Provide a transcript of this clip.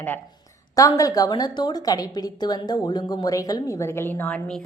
தாங்கள் கவனத்தோடு கடைபிடித்து வந்த ஒழுங்குமுறைகளும் இவர்களின் ஆன்மீக